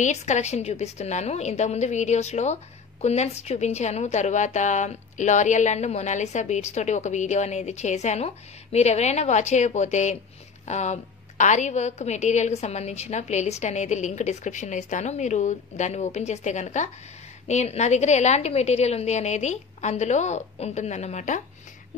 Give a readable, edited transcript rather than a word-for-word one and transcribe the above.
Beads collection చూపిస్తున్నాను. ఇంతకుముందు వీడియోస్లో కుందన్స్ చూపించాను, తర్వాత L'Oreal and Mona Lisa beads తోటి ఒక వీడియో అనేది చేశాను. మీరు ఎవరైనా వాచ్ చేయకపోతే ఆరీ వర్క్ మెటీరియల్కి సంబంధించిన ప్లేలిస్ట్ అనేది లింక్ డిస్క్రిప్షన్లో ఇస్తాను. మీరు దాన్ని ఓపెన్ చేస్తే కనుక నేను నా దగ్గర ఎలాంటి మెటీరియల్ ఉంది అనేది అందులో ఉంటుందన్నమాట.